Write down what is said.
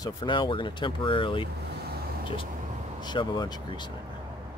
So for now, we're going to temporarily just shove a bunch of grease in it.